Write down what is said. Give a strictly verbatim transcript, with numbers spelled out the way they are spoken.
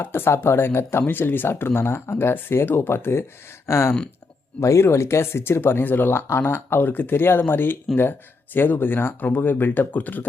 சாப்பிட்ட சாப்பாடை எங்கள் தமிழ்ச்செல்வி சாப்பிட்ருந்தானா அங்கே சேதுவை பார்த்து வயிறு வலிக்க சிரிச்சிருப்பாருன்னு சொல்லலாம். ஆனால் அவருக்கு தெரியாத மாதிரி இங்கே சேது பார்த்தீங்கன்னா ரொம்பவே பில்டப் கொடுத்துட்ருக்காரு.